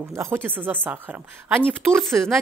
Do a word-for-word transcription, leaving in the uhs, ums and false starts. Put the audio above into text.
Охотятся за сахаром. Они в Турции, знаете,